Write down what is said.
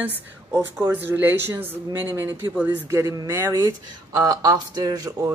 Of course, relations, many, many people is getting married after